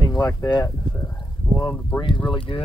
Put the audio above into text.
Like that. So we want them to breathe really good.